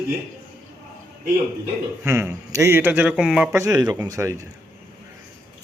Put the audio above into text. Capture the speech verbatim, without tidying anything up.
এই অবধি, তাই তো? হুম, এই এটা যেরকম মাপ আছে এইরকম সাইজে।